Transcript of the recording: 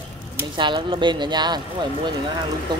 Mình xài rất là bền cả nhà, không phải mua những cái hàng lung tung.